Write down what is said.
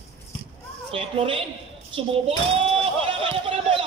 Kuya Florin, sumubok! Wala kanya pa rin bola.